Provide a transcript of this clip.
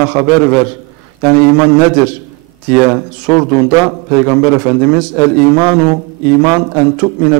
Haber ver. Yani iman nedir diye sorduğunda Peygamber Efendimiz el imanu iman en tu'mine.